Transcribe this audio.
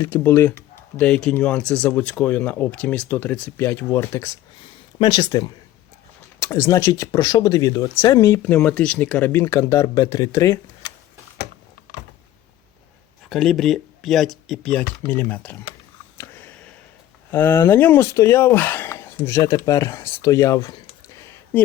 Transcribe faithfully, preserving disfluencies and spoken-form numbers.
Тільки були деякі нюанси з заводською на Optima сто тридцять п'ять Vortex. Менше з тим. Значить, про що буде відео? Це мій пневматичний карабін Кандар Б тридцять три в калібрі п'ять і п'ять міліметра. На ньому стояв, вже тепер стояв.